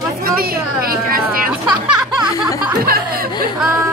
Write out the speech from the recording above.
What's the HS stands for?